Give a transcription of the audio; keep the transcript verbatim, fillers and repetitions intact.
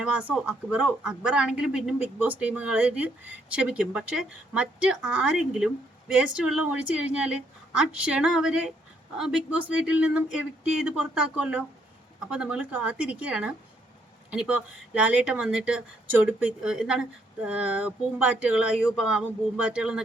ഷാനവാസോ അക്ബറോ, അക്ബർ ആണെങ്കിലും പിന്നും big boss ടീമുകളിൽ ക്ഷമിക്കും. പക്ഷെ മറ്റ് ആരെങ്കിലും വേസ്റ്റ് വെള്ളം ഒഴിച്ചു കഴിഞ്ഞാൽ ആ ക്ഷണം അവരെ ബിഗ് ബോസ് വീട്ടിൽ നിന്നും എവിക്റ്റ് ചെയ്ത് പുറത്താക്കുമല്ലോ. അപ്പൊ നമ്മൾ കാത്തിരിക്കുകയാണ്. ഇനിയിപ്പോ ലാലേട്ടൻ വന്നിട്ട് ചൊടിപ്പി എന്താണ് പൂമ്പാറ്റകൾ, അയ്യോ പാവം പൂമ്പാറ്റകൾ.